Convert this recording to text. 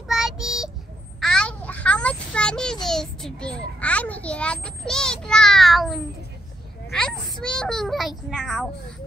Everybody, how much fun it is today. I'm here at the playground. I'm swinging right now.